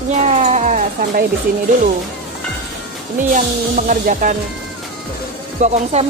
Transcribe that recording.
Ya, sampai di sini dulu. Ini yang mengerjakan bokong.